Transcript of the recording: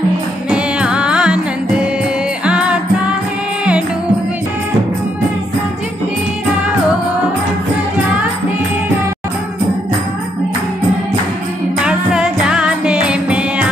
में आनंद आता है, डूब सजते रहो सजाते रहो, सजाने में।